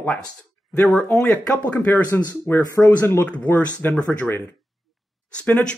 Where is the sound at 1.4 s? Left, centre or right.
Centre.